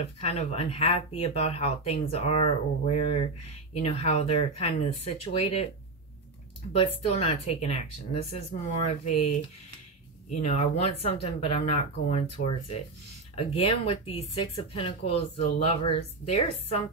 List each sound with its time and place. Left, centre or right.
0.2 s speech: left
6.7 s speech: centre
10.4 s speech: left